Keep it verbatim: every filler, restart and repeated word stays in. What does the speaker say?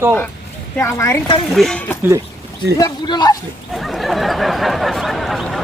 તો તે આ વાયરિંગ ચાલુ. લે લે લે. લે, બુડો.